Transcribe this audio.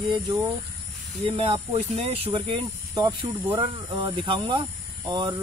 ये मैं आपको इसमें sugarcane top shoot borer दिखाऊंगा और।